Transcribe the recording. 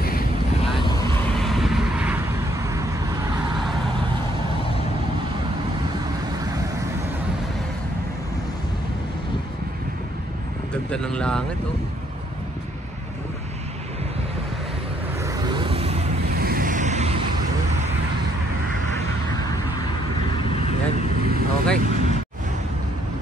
Yan. Ang ganda ng langit, oh. Yan. Okay.